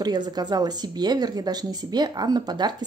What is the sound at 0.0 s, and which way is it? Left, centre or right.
Speech, right.